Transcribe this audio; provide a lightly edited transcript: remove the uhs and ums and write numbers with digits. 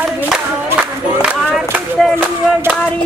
मार।